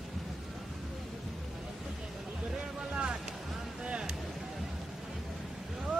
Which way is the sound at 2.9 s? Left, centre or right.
Right.